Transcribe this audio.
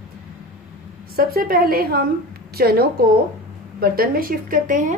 सबसे पहले हम चनों को बर्तन में शिफ्ट करते हैं।